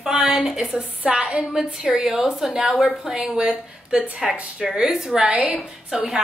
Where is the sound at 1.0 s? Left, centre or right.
Centre.